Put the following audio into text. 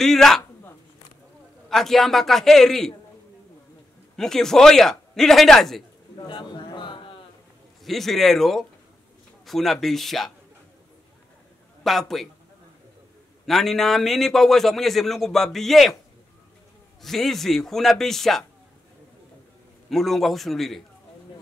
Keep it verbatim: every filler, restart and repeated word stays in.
Ira akiamba kaheri, mukivoya nindahendaze? Vivi rero funabisha kwakwe, na ninaamini kwa uwezo wa Mwenyezi Mulungu babiyehu, vivi hunabisha, Mulungu ahusunulire.